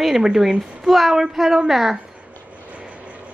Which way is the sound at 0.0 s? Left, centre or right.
Centre.